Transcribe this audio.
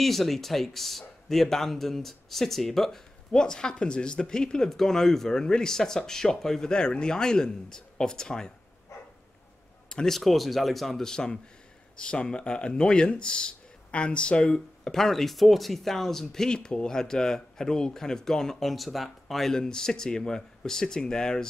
Easily takes the abandoned city. But what happens is the people have gone over and really set up shop over there in the island of Tyre. And this causes Alexander some annoyance. And so apparently 40,000 people had all kind of gone onto that island city and were sitting there.